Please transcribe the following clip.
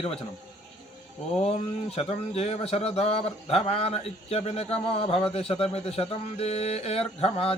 వచనం. ఓం శతం జీవ శరదో వర్ధమాన ఇత్యపి నిగమో భవతి శతమితి శతం దీర్ఘమా.